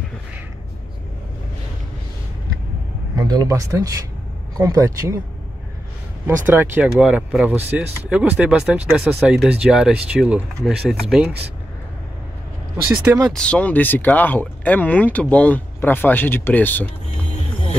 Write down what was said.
Modelo bastante completinho. Vou mostrar aqui agora para vocês. Eu gostei bastante dessas saídas de ar estilo Mercedes-Benz. O sistema de som desse carro é muito bom para a faixa de preço.